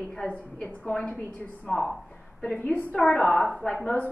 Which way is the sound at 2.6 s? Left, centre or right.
Left.